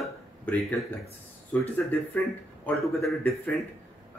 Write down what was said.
brachial plexus. So it is a different, altogether a different